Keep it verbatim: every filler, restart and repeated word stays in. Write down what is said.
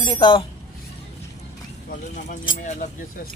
Dito. Wala naman yung may alam niya sa.